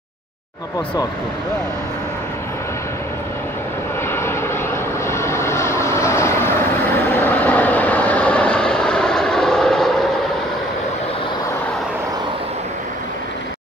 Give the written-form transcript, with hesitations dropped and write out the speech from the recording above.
На посадку. Да.